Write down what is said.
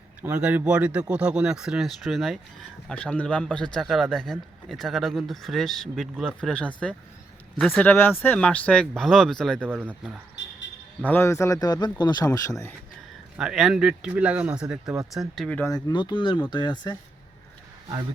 আমার গাড়ির বডিতে কোথাও কোনো অ্যাক্সিডেন্ট হিস্ট্রি নাই। আর সামনের বাম পাশের চাকাটা দেখেন, এই চাকাটা কিন্তু ফ্রেশ, বিটগুলো ফ্রেশ আছে। যে সেটআপে আছে মাস ছয়েক ভালোভাবে চালাইতে পারবেন আপনারা, ভালোভাবে চালাইতে পারবেন, কোনো সমস্যা নাই। আর অ্যান্ড্রয়েড টিভি লাগানো আছে, দেখতে পাচ্ছেন, টিভিটা অনেক নতুনের মতোই আছে। আর।